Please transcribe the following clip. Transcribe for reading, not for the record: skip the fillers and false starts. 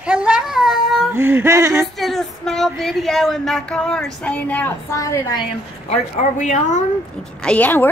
Hello! I just did a small video in my car saying how excited I am. Are we on? Yeah, we're